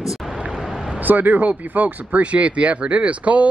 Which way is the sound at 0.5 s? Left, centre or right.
Centre.